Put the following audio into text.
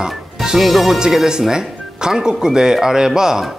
スンドゥブチゲですね。韓国であれば。